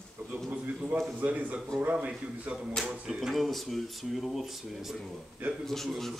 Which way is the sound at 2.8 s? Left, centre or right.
Centre.